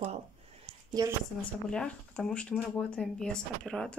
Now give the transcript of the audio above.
Держится на соплях, потому что мы работаем без оператора.